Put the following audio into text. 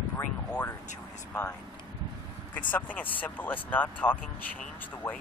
Bring order to his mind? Could something as simple as not talking change the way